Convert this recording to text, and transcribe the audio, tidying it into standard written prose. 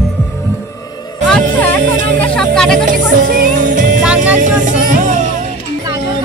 আচ্ছা, এখন আমরা সব কাটাকাটি করছি রান্নার জন্য। গাজর।